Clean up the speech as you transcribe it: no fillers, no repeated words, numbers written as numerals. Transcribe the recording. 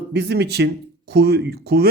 Bizim için kuvvet.